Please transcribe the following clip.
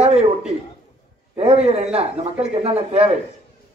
தேவையை ஒட்டி, தேவைகள் என்ன, இந்த மக்களுக்கு என்னென்ன தேவை.